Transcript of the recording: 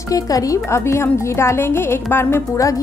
के करीब अभी हम घी डालेंगे। एक बार में पूरा घी।